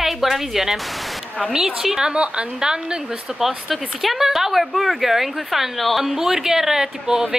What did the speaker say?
Ok, buona visione. Amici, stiamo andando in questo posto che si chiama Flower Burger, in cui fanno hamburger tipo